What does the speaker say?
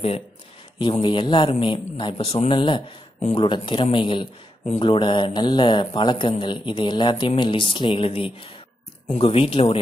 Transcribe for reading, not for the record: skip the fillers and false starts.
பேர். இவங்க எல்லாருமே நான் இப்போ சொன்னேன்ல, உங்களோட திறமைகள், உங்களோட நல்ல பழக்கங்கள், இது எல்லாத்தையுமே லிஸ்ட்டில் எழுதி உங்கள் வீட்டில் ஒரு